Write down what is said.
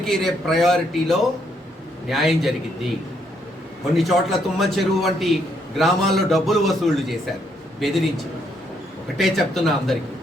రేపు ప్రయారిటీలో న్యాయం జరిగిద్ది. కొన్ని చోట్ల తుమ్మల చెరువు వంటి గ్రామాల్లో డబ్బులు వసూళ్లు చేశారు బెదిరించి. ఒకటే చెప్తున్నా అందరికీ.